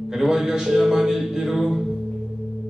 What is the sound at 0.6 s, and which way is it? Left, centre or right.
Music, centre.